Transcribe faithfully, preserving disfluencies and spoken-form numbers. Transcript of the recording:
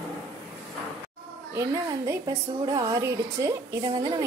எண்ணெய் வந்து இப்போ சூடு ஆறிடுச்சு. இதை வந்து நம்ம